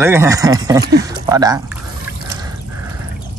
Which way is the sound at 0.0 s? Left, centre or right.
Centre.